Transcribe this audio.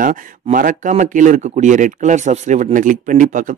மறக்காமல் கீழே இருக்கக்கூடிய red colour subscribe பட்டனை கிளிக் பண்ணி பக்கத்தில்.